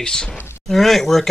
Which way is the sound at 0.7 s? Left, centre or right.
Centre.